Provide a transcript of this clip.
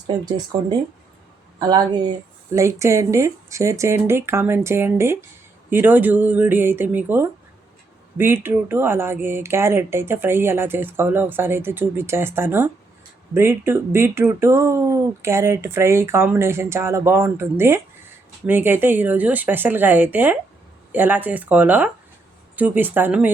Subscribe చేసుకోండి, అలాగే like చేయండి, షేర్ చేయండి, కామెంట్ చేయండి. ఈరోజు వీడియో అయితే మీకు బీట్రూటు అలాగే క్యారెట్ అయితే ఫ్రై ఎలా చేసుకోవాలో ఒకసారి అయితే చూపించేస్తాను. Beetroot carrot fry combination చాలా బాగుంటుంది. మీకైతే ఈరోజు స్పెషల్గా అయితే ఎలా చేసుకోవాలో చూపిస్తాను.